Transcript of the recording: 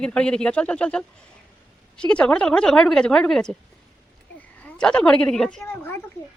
ঘরে গিয়ে দেখি, চল চল চল চল শিখে চল, ঘরে চল, ঘরে চল, ঘরে ঢুকে গেছে, ঘরে ঢুকে গেছে, চল চল ঘরে গিয়ে দেখি গেছে। ঘরে ঢুকে।